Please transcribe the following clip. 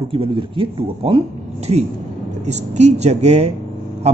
की वैल्यू दे रखी है 2/3। तो इसकी जगह।